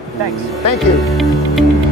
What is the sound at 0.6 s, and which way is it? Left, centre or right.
Speech, left.